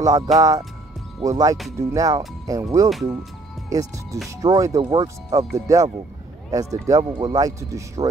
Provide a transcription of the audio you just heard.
Our God would like to do now and will do is to destroy the works of the devil, as the devil would like to destroy.